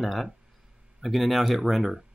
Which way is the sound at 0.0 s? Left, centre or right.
Centre.